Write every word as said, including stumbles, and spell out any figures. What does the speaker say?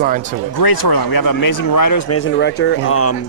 To it. Great storyline. We have amazing writers, amazing director. Mm-hmm. Um,